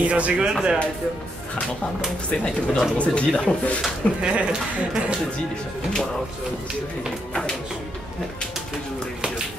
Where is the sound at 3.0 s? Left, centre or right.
Left.